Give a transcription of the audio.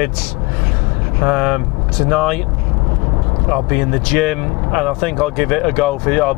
Tonight I'll be in the gym, and I think I'll give it a go for.